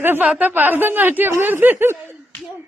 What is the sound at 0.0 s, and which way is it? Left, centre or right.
Child singing, right.